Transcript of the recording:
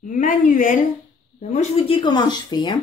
Manuel. Moi, je vous dis comment je fais. Hein.